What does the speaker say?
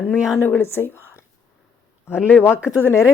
நன்மையானவர்களை செய்வார். அல்ல வாக்குத்தத்தம்.